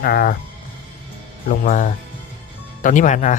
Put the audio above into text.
R ลงมา ตอนนี้ผ่าน R